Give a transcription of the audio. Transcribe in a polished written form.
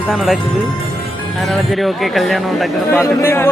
தான் நடக்குது. அதனால சரி ஓகே கல்யாணம் நடக்குது பார்த்துட்டு.